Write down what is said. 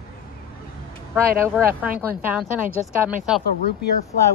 Right, over at Franklin Fountain, I just got myself a root beer float.